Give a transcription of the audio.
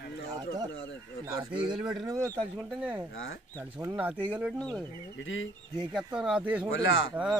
నా తీగలు పెట్టి నువ్వు తలుచుకుంటేనే, తలుచుకుంటే నా తీగలు పెట్టి నువ్వు ఇది దేకెత్తావు, నా తీసుకుంటా.